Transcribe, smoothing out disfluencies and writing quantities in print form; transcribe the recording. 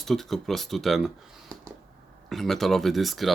Tylko po prostu ten metalowy dysk.